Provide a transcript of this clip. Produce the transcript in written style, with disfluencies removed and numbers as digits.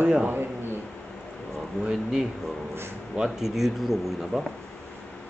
뭐 했니? 뭐 했니? What did you do로 보이나봐.